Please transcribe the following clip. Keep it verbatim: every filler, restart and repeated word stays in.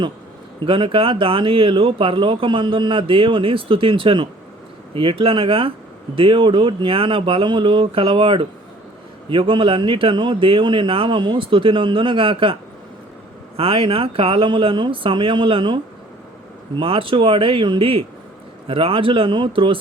గనుక దానియేలు పరలోకమందున్న దేవుని స్తుతించెను. ఎట్లనగా, దేవుడు జ్ఞాన బలములు కలవాడు, యుగములన్నిటను దేవుని నామము స్తుతినొందునుగాక. ఆయన కాలములను సమయములను మార్చువాడై ఉండి రాజులను త్రోసి.